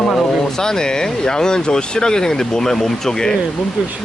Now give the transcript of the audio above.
오, 싸네. 양은 저 실하게 생겼는데 몸쪽에. 네, 몸쪽.